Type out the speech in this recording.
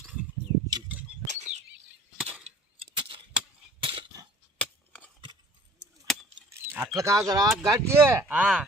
అట్లా కాదురా గట్టి.